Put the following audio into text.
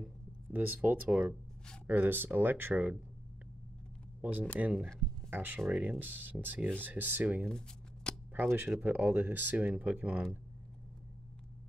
This Voltorb, or this Electrode, wasn't in Astral Radiance since he is Hisuian. Probably should have put all the Hisuian Pokemon.